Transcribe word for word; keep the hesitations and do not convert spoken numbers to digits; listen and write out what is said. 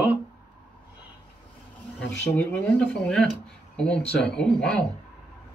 Absolutely wonderful, yeah. I want to, oh wow.